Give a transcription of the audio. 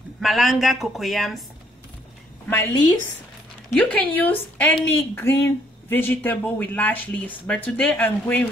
Malanga cocoyams, my leaves. You can use any green vegetable with large leaves, but today I'm going